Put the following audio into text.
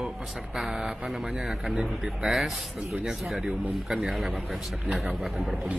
Peserta yang akan mengikuti tes tentunya sudah diumumkan ya lewat websitenya Kabupaten Probolinggo.